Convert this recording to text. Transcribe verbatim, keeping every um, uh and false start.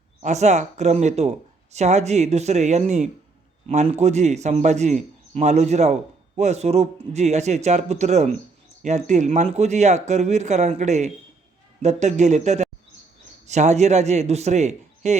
असा क्रम येतो. शहाजी दुसरे यांनी मानकोजी, संभाजी, मालोजीराव व स्वरूपजी असे चार पुत्र. यातील मानकोजी या करवीरकरांकडे दत्तक गेले, तर शहाजीराजे दुसरे हे.